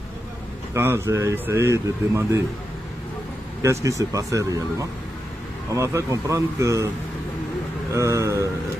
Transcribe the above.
Quand j'ai essayé de demander qu'est-ce qui se passait réellement, on m'a fait comprendre que